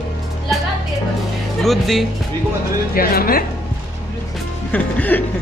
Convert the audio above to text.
वृद्धि, क्या नाम है?